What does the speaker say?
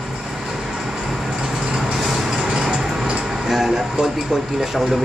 Yan, at konti-konti na siyang